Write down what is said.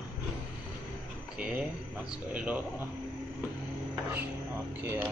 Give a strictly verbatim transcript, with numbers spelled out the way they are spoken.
Okey, masuk elok. Okey.